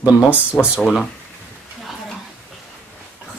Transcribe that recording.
بالنص، وسعوا لهم.